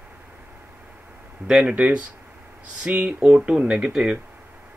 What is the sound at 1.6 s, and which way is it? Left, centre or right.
Speech, right.